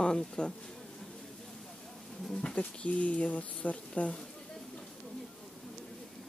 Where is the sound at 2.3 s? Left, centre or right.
Centre.